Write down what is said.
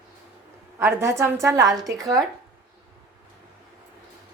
अर्धा चमचा लाल तिखट.